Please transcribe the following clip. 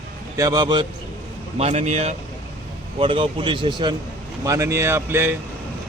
त्याबाबत माननीय Vadgaon police station, माननीय आपले.